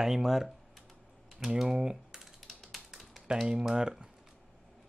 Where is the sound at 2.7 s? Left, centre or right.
Centre.